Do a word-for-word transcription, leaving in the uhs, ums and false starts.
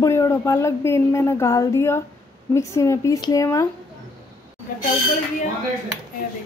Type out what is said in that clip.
उबलियोड़ो पालक भी इनमें ना गाल दिया, मिक्सी में पीस लेवा। गट्टा उबल गया।